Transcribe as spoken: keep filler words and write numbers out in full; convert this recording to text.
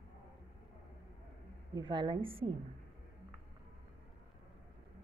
E vai lá em cima.